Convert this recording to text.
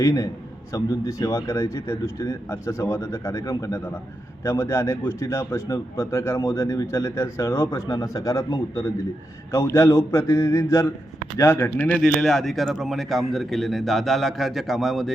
बहीण आहे समजून ती सेवा करायची. त्या दृष्टीने आजचा संवादाचा कार्यक्रम करण्यात आला. त्यामध्ये अनेक गोष्टींना प्रश्न पत्रकार महोदयांनी विचारले, त्या सर्व प्रश्नांना सकारात्मक उत्तरं दिली. का उद्या लोकप्रतिनिधी जर ज्या घटनेने दिलेल्या अधिकाराप्रमाणे काम जर केले नाही, 10-10 लाखाच्या कामामध्ये.